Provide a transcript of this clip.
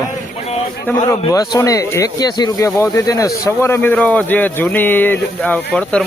તો મિત્રો, 281 રૂપિયા ભાવ થયો છે ને સવારે મિત્રો જે જૂની પડતર.